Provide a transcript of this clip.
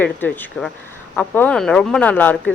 எடுத்து வச்சுக்குவேன். அப்போது ரொம்ப நல்லாயிருக்கும்.